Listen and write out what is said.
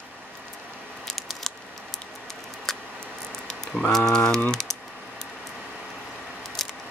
Come on.